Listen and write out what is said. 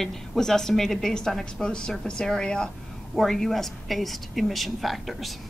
Was estimated based on exposed surface area or US-based emission factors.